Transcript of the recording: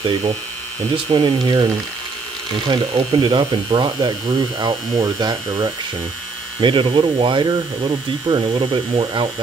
Stable, and just went in here and kind of opened it up and brought that groove out more that direction. Made it a little wider, a little deeper, and a little bit more out.